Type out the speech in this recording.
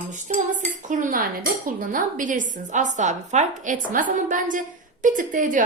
Ama siz kuru nane de kullanabilirsiniz. Asla bir fark etmez ama bence bir tık da ediyor.